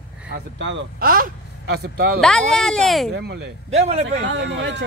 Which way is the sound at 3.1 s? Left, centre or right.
Right.